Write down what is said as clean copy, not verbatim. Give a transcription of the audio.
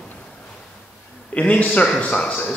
In these circumstances,